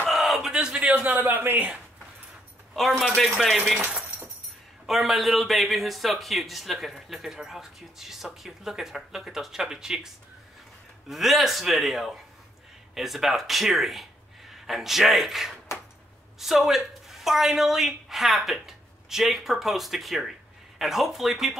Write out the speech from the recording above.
Oh, but this video's not about me. Or my big baby. Or my little baby who's so cute. Just look at her. Look at her. How cute. She's so cute. Look at her. Look at those chubby cheeks. This video is about Kiri and Jake. So it finally happened. Jake proposed to Kiri. And hopefully people